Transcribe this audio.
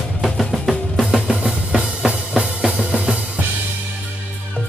(no speech)